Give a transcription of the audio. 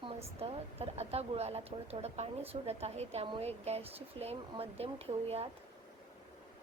मस्त. तर आता गुळाला थोडं थोडं पाणी सुटत आहे, त्यामुळे गॅसची फ्लेम मध्यम ठेवूयात.